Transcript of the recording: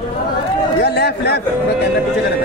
या left left, थोड़ा camera पीछे करना।